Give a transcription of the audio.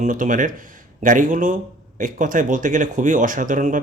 উন্নত মানের গাড়িগুলো এক কথায় বলতে গেলে খুবই অসাধারণভাবে।